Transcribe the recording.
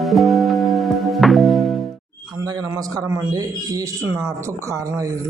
అందరికీ నమస్కారం అండి. East north corner.